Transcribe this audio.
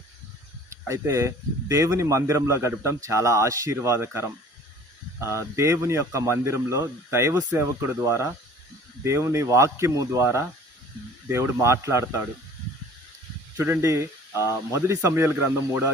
అయితే దేవుని మందిరంలో గడపడం చాలా ఆశీర్వాదకరం. దేవుని యొక్క మందిరంలో దైవ సేవకుడు ద్వారా, దేవుని వాక్యము ద్వారా దేవుడు మాట్లాడతాడు. చూడండి, మొదటి సమూయేలు గ్రంథం 3వ.